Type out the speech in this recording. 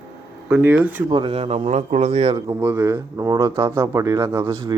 கொஞ்சம் யோசிச்சு பாருங்கள், நம்மளாம் குழந்தையா இருக்கும்போது நம்மளோட தாத்தா பாட்டியெல்லாம் கதை சொல்லி.